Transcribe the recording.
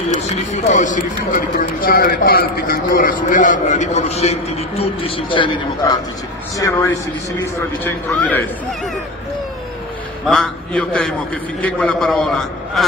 Si rifiutò e si rifiuta di pronunciare palpita ancora sulle labbra riconoscenti di tutti i sinceri democratici, siano essi di sinistra, di centro o di destra. Ma io temo che finché quella parola